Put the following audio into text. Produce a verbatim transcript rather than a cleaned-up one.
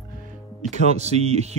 You can't see a